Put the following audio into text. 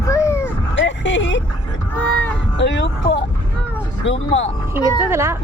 Ayyappa ಡುಮ್ಮ. ಹಿಂಗಿರ್ತದಲ್ಲ.